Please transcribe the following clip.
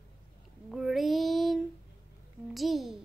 Green, G.